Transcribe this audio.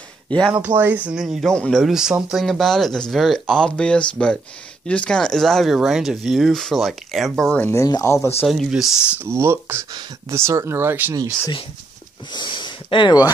You have a place and then you don't notice something about it that's very obvious, but you just kind of is out of your range of view for like ever, and then all of a sudden you just look the certain direction and you see it. Anyway.